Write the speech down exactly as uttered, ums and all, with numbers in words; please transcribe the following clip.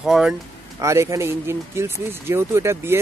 Horn, আর এখানে engine কিল switch. যেহেতু এটা বিএস।